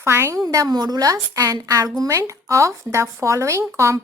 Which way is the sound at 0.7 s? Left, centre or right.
Right.